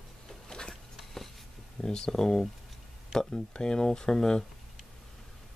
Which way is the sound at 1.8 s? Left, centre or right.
Centre.